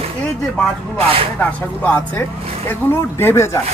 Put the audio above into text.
এই যে বাঁশগুলো আছে, ডাসাগুলো আছে, এগুলো ডেবে যায়।